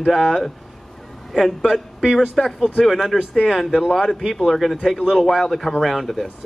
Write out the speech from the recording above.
But be respectful too and understand that a lot of people are going to take a little while to come around to this.